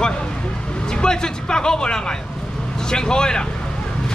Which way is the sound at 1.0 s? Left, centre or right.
Centre.